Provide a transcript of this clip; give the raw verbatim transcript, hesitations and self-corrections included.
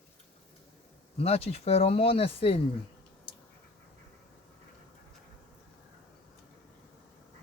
Значить, феромони сильні.